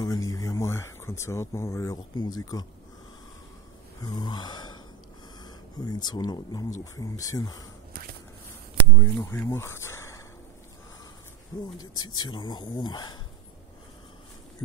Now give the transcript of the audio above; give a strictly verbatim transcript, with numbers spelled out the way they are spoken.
Wenn die hier mal Konzert machen oder der Rockmusiker. Ja. Und den Zaun da unten haben sie auch wieder ein bisschen neu noch gemacht. Ja, und jetzt zieht's hier dann nach oben.